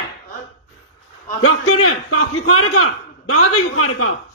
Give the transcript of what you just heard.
Qalx görüm, qalx yuxarı qalx. Daha da yuxarı qalx.